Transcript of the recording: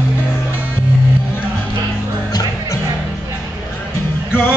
Go.